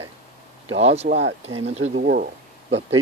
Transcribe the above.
God's light came into the world, but